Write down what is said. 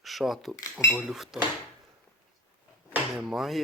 Шату або люфта немає.